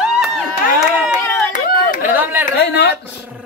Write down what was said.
Redoble, redoble. No.